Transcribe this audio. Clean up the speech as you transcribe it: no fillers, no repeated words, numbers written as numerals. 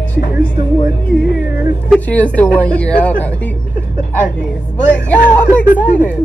Cheers to 1 year. Cheers to 1 year. I don't know. I guess. But y'all, I'm excited.